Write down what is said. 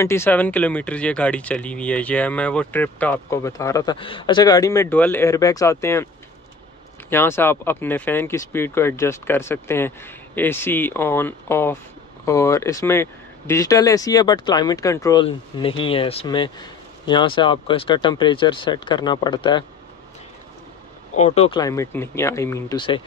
27 kilometre ये गाड़ी चली हुई है। ये मैं वो ट्रिप का आपको बता रहा था। अच्छा, गाड़ी में डुअल एयरबैग्स आते हैं। यहाँ से आप अपने फ़ैन की स्पीड को एडजस्ट कर सकते हैं, AC on off, और इसमें डिजिटल AC है but climate control नहीं है इसमें। यहाँ से आपको इसका टेम्परेचर सेट करना पड़ता है, ऑटो क्लाइमेट नहीं है I mean to से।